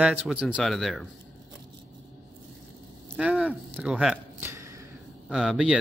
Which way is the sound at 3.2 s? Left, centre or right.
Centre.